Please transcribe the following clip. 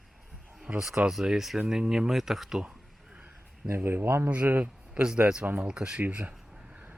Розказує, якщо не ми, то хто? Не ви. Вам уже пиздець, вам, алкаші вже.